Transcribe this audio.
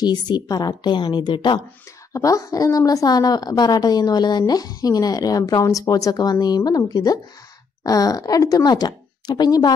Cheesy പറാട്ടയാണിത് കേട്ടോ. അപ്പോൾ നമ്മൾ സാധാരണ പറാട്ട ചെയ്യുന്ന പോലെ തന്നെ ഇങ്ങനെ ബ്രൗൺ സ്പോട്ട്സ് ഒക്കെ വന്നു കഴിയുമ്പോൾ നമുക്കിത് എടുത്ത് മാറ്റാം. അപ്പോൾ ഇനി